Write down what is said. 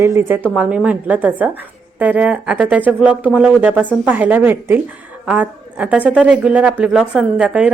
आहे, तुम्हाला मी म्हटलं तसं. तर आता त्याचे व्लॉग तुम्हाला उद्यापासून पाहायला भेटतील. तसं तर रेग्युलर आपले व्लॉग संध्याकाळी.